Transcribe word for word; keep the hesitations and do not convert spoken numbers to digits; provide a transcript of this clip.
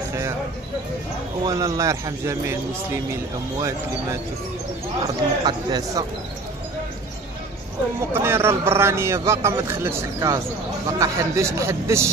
خير. اولا الله يرحم جميع المسلمين الأموات اللي ماتوا في الأرض المقدسة. المقنين راه البرانيه باقا ما دخلتش الكازا، باقا حدش حدش.